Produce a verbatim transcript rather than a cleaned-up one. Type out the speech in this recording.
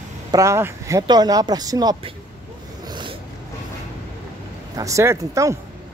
Para retornar para Sinop. Tá certo, então?